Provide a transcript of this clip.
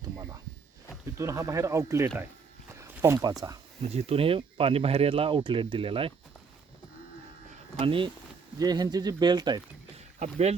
तुम्हाला. इथून हा बाहेर आउटलेट आहे पंपाचा, म्हणजे इथून हे पाणी बाहेर यायला आउटलेट दिलेला आहे. आणि जे ह्यांचे जे बेल्ट आहेत, हा बेल्ट.